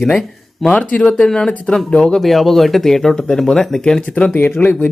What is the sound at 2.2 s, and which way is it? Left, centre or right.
Speech, centre.